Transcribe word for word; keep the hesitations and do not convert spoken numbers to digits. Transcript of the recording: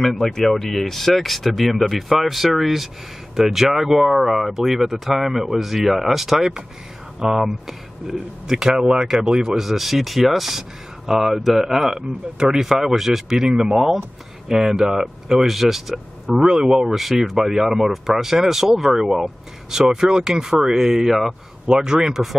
Like the Audi A six, the B M W five Series, the Jaguar, uh, I believe at the time it was the uh, S-Type, um, the Cadillac, I believe it was the C T S. Uh, the uh, thirty-five was just beating them all, and uh, it was just really well received by the automotive press, and it sold very well. So if you're looking for a uh, luxury and performance